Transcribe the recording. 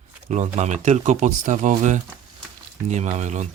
Lont mamy tylko podstawowy. Nie mamy ląd.